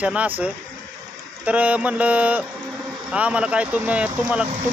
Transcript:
असं. तर म्हणलं आम्हाला काय तुम्हाला.